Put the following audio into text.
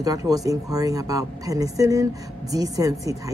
The doctor was inquiring about penicillin desensitization.